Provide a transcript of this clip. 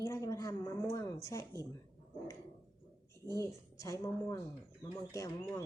นี้เราจะมาทำมะม่วงแช่อิ่ม นี่ใช้มะม่วงแก้วมะม่วง